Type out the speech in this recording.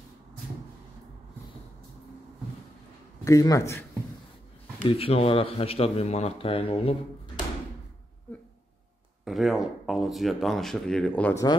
Qiymət ilkin olaraq 80 min manat təyin olunub. Real alıcıya danışıq yeri olacaq.